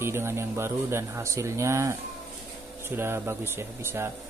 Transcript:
Dengan yang baru dan hasilnya sudah bagus ya, bisa.